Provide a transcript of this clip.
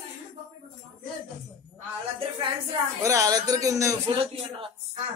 వాళ్ళిద్దరు ఫ్రెండ్స్ రా. ఒరే వాళ్ళిద్దరికి ఫోటో తీయండి.